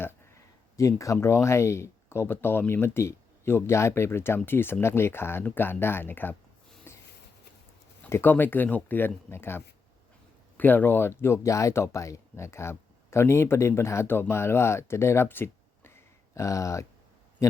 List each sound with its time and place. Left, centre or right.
0.8 s speech: left
6.9 s a sound: left
8.1 s speech: left
11.2 s speech: left
16.3 s speech: left